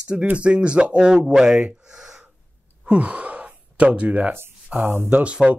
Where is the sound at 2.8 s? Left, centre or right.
Right.